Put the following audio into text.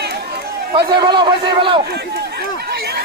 Phaisai phalao, phaisai phalao.